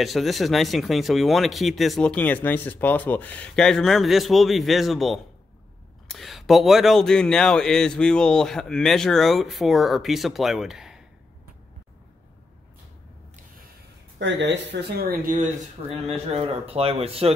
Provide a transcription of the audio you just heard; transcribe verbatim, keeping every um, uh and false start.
So this is nice and clean. So we want to keep this looking as nice as possible. Guys, remember, this will be visible. But what I'll do now is we will measure out for our piece of plywood. All right, guys, first thing we're gonna do is we're gonna measure out our plywood. So